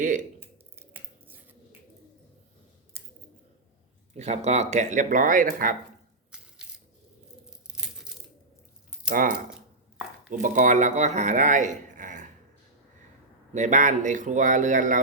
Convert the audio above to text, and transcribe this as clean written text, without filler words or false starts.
นี่ครับก็แกะเรียบร้อยนะครับ ก็ อุปกรณ์เราก็หาได้ ในบ้านในครัวเรือนเรา